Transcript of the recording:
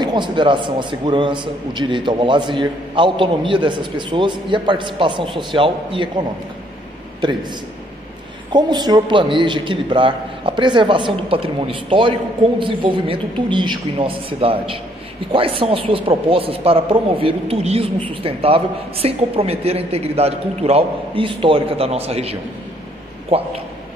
Em consideração a segurança, o direito ao lazer, a autonomia dessas pessoas e a participação social e econômica. 3. Como o senhor planeja equilibrar a preservação do patrimônio histórico com o desenvolvimento turístico em nossa cidade? E quais são as suas propostas para promover o turismo sustentável sem comprometer a integridade cultural e histórica da nossa região? 4.